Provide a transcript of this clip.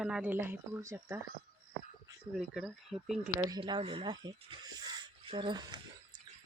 आलेलं आहे, बघू शकता सगळीकडं. हे पिंकलर हे लावलेलं आहे. तर.